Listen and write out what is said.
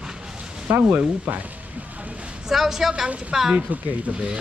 三尾500。烧小工100。你出价就卖。